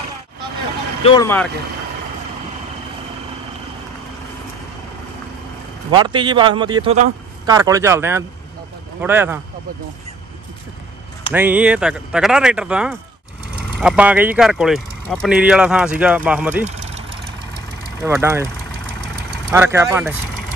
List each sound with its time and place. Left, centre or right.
1.0 s speech: centre
5.9 s a man's voice: centre
11.3 s speech: centre
16.6 s engine: centre
18.0 s a man's voice: centre
19.5 s a man's voice: centre